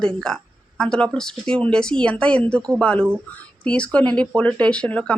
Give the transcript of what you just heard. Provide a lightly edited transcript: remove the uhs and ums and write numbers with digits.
ఇంకా. అంతలోపల శృతి ఉండేసి ఎంత ఎందుకు బాలు, తీసుకొని వెళ్ళి పోలీస్ స్టేషన్లో.